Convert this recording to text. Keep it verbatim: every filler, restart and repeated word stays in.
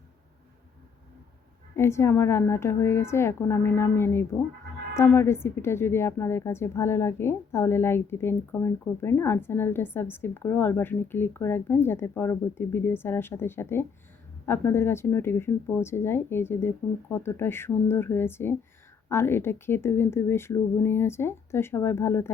এই যে আমার রান্নাটা হয়ে গেছে, এখন আমি নামিয়ে নিব। তো আমার রেসিপিটা যদি আপনাদের কাছে ভালো লাগে তাহলে লাইক দিবেন, কমেন্ট করবেন আর চ্যানেলটা সাবস্ক্রাইব করে অল বাটনে ক্লিক করে রাখবেন, যাতে পরবর্তী ভিডিও ছাড়ার সাথে সাথে আপনাদের কাছে নোটিফিকেশন পৌঁছে যায়। এই যে দেখুন কতটা সুন্দর হয়েছে, আর এটা খেতেও কিন্তু বেশ লোভনীয় হয়েছে। তো সবাই ভালো থাকবেন।